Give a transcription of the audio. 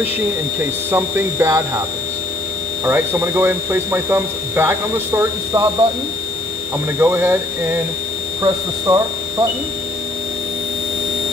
Machine in case something bad happens. All right, so I'm gonna go ahead and place my thumbs back on the start and stop button. I'm gonna go ahead and press the start button.